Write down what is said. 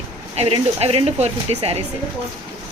అవి రెండు 450 శారీస్. 450.